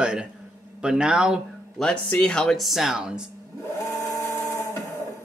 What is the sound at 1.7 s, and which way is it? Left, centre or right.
Speech, centre.